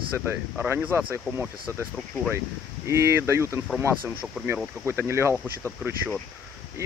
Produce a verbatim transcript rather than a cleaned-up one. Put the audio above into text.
С этой организацией Home Office, с этой структурой и дают информацию, что, к примеру, вот какой-то нелегал хочет открыть счет. И